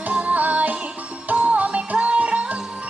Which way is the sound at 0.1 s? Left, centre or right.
Right.